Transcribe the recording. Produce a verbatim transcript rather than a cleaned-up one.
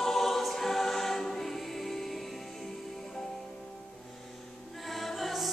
Can be. Never.